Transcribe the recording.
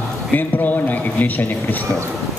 Membro ng Iglesia ni Cristo.